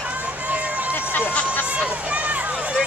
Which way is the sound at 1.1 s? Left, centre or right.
Left.